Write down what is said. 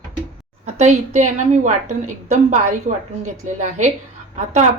आता इथे आहे ना मी वाटण एकदम बारीक वाटून घेतलेलं आहे. आता.